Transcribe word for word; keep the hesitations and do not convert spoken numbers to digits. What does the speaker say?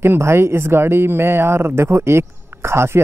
लेकिन भाई इस गाड़ी में यार देखो एक खासियत।